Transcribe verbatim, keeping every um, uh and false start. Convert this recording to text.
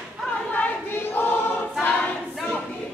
I like the old time.